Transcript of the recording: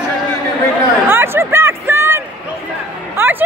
Archer back, son! Archer.